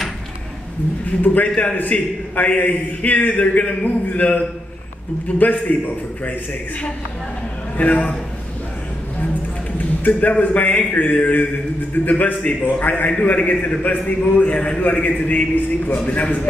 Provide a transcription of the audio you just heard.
Right down the street. I hear they're going to move the bus depot, for Christ's sakes. You know, that was my anchor there, the bus depot. I knew how to get to the bus depot, and I knew how to get to the ABC Club, and that was about